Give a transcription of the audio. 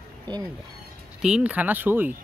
তিনখানা সুই?